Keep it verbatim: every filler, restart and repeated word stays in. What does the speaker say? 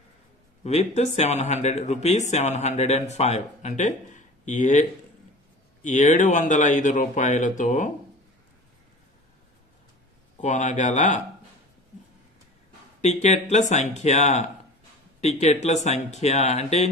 With seven hundred rupees seven hundred and five అంటే ఏ ఏడు వందల ఐదు రూపాయలతో కొనగల టికెట్ల సంఖ్య. టికెట్ల సంఖ్య అంటే.